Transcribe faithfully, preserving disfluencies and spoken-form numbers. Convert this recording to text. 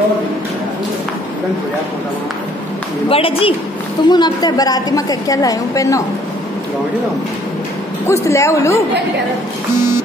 बड़ा जी तुम अब तक बाराती में क्या लाए हो पहनो? कुछ तो ले लो।